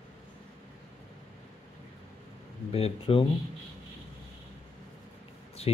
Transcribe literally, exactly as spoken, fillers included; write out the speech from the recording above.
Bedroom.